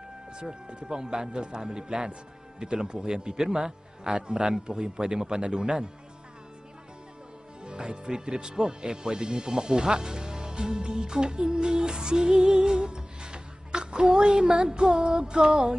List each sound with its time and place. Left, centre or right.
0.7 s speech: right
3.3 s speech: centre
7.6 s speech: right
12.3 s music: right